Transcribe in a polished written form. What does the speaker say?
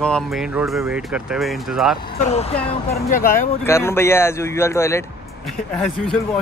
हम main road पे wait करते हुए इंतजार। होके आए हूँ, करण भैया गायब हो चुके हैं। करण भैया as usual toilet. As usual.